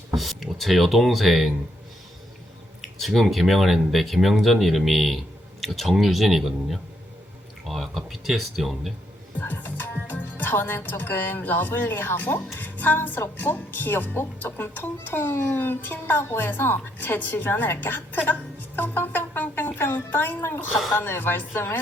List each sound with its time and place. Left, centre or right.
0.2 s speech: centre
2.8 s speech: centre
9.4 s a woman's voice: left
15.2 s a woman's voice: left
18.8 s music: left
20.1 s a woman's voice: left